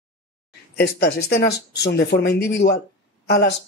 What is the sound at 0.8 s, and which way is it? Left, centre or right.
Speech, left.